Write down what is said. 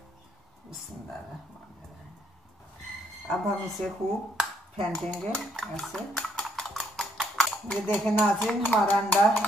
बिस्मिल्लाहिर्रहमानिर्रहीम। अब हम इसे खूब फेंटेंगे ऐसे। ये देखें नाज़रीन, हमारा अंडा।